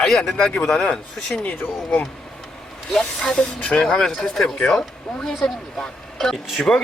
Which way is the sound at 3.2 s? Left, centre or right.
Centre.